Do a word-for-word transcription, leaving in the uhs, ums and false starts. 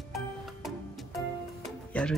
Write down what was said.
やる。